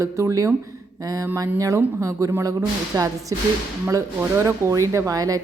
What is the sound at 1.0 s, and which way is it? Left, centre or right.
A woman's voice, right.